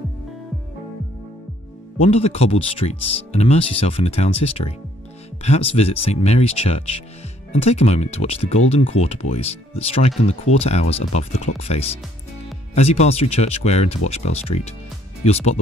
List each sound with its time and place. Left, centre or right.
2.0 s speech: left